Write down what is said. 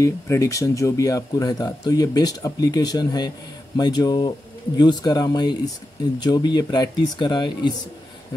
Prediction जो भी आपको रहता। तो ये बेस्ट एप्लीकेशन है। मैं जो यूज़ करा, मैं इस जो भी ये प्रैक्टिस करा इस।